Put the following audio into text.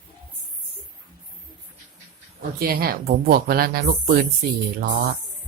โอเคฮะ ผมบวกไปแล้วนะ ลูกปืน4ล้อ